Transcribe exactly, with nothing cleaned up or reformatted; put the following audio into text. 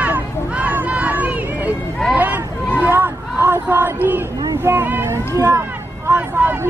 Jiyan azadî, jiyan azadî.